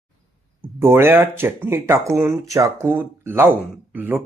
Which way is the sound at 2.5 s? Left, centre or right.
Right.